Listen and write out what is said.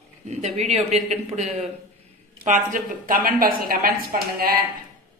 இந்த வீடியோ எப்படி இருக்குன்னு பார்த்துட்டு கமெண்ட் பாக்ஸில் கமெண்ட்ஸ் பண்ணுங்கள்.